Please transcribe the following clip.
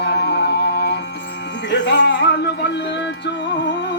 వేదాలు వల్లేచు.